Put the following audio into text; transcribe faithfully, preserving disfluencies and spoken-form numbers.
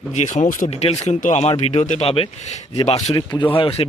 যে সমস্ত ডিটেলস কিন্তু আমার ভিডিওতে পাবে, যে বাৎসরিক পুজো হয় সে।